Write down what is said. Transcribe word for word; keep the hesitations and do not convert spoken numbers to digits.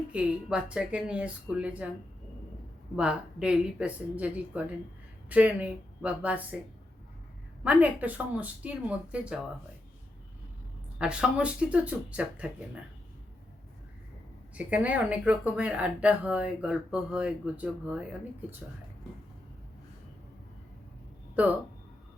অনেকেই বাচ্চাকে নিয়ে স্কুলে যান বা ডেইলি প্যাসেঞ্জারই করেন ট্রেনে বা বাসে, মানে একটা সমষ্টির মধ্যে যাওয়া হয়। আর সমষ্টি তো চুপচাপ থাকে না, সেখানে অনেক রকমের আড্ডা হয়, গল্প হয়, গুজব হয়, অনেক কিছু হয়। তো।